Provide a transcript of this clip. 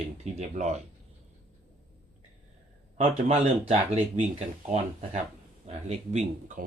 เป็นที่เรียบร้อย เราจะมาเริ่มจากเลขวิ่งกันก่อนนะครับเลขวิ่งของ